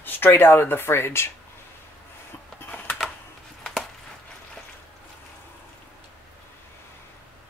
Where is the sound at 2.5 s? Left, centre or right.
Left.